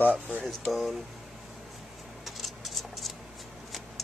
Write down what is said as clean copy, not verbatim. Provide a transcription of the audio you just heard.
Spot for his bone.